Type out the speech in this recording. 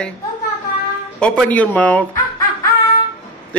Open your mouth.